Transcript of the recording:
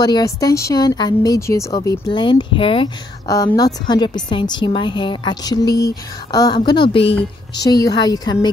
For the extension, I made use of a blend hair, not 100% human hair. Actually, I'm gonna be showing you how you can make.